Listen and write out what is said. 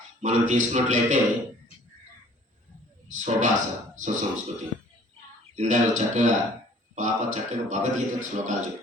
మనం తీసుకున్నట్లయితే స్వభాష, సుసంస్కృతి. ఇందాక చక్కగా పాప చక్కగా భగవద్గీత శ్లోకాలు.